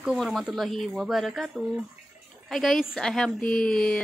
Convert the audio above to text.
Warahmatullahi wabarakatuh. Hi guys, I have the